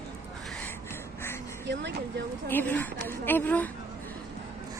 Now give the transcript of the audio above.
Yanına geleceğim. Ebru. Ebru.